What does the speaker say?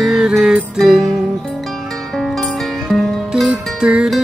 띠.